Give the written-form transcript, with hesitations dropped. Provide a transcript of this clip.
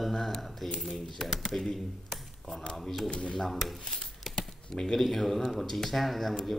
Thì mình sẽ padding còn nó ví dụ như 5 đi, mình cứ định hướng còn chính xác ra một cái.